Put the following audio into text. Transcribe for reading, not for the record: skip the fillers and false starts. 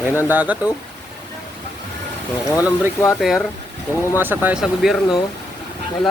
Ayan ang dagat oh. So kung walang breakwater, kung umasa tayo sa gobyerno, wala.